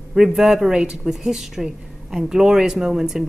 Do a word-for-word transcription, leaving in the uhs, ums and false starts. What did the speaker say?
Reverberated with history and glorious moments in.